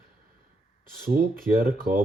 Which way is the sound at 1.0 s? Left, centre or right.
Right.